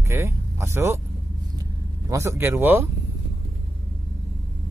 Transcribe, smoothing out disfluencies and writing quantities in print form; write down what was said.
Okey, masuk. Masuk gear 2.